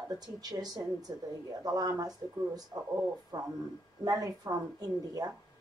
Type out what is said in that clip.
The teachers and the lamas, the gurus are all mainly from India.